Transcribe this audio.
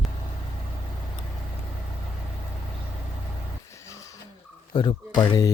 ഒരു പഴയ